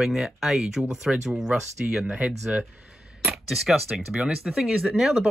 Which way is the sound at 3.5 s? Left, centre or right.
Centre.